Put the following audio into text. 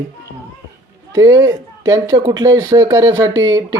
ते त्यांच्या कुठल्याही सहकार्यासाठी.